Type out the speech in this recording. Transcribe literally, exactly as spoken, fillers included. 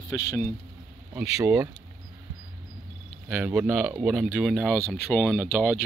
Fishing on shore, and what not what I'm doing now is I'm trolling a Dodger.